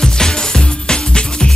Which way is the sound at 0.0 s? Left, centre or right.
Centre.